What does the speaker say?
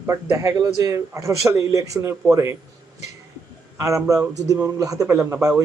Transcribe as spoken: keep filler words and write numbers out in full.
But দেখা গেল যে আঠারো সালে ইলেকশনের পরে আর আমরা যুদ্ধ বিমানগুলো হাতে পেলাম না বা ওই।